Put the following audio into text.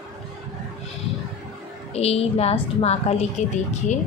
এই লাস্ট মা কালীকে দেখে।